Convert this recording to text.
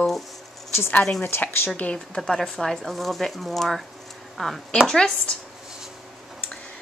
Just adding the texture gave the butterflies a little bit more interest.